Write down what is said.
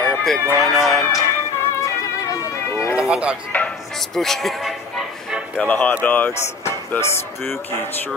Fire pit going on. Ooh. The hot dogs. Spooky. Yeah, the hot dogs. The spooky tree.